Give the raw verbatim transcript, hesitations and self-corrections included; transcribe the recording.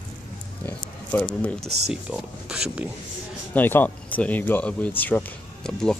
Yeah, if I remove the seatbelt, it should be... No, you can't. So you've got a weird strap that blocks.